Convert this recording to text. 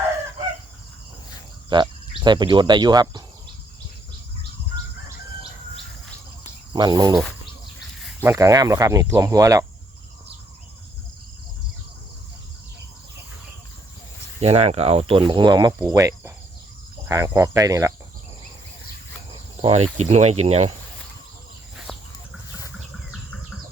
ก็ใช้ประโยชน์ได้อยู่ครับ มันมึงดู มันก็งามแล้วครับนี่ท่วมหัวแล้ว ยายนางก็เอาต้นมะม่วงมาปลูกไว้ ข้างคอกไก่นี่ละ พอได้กินหน่วยกินหยัง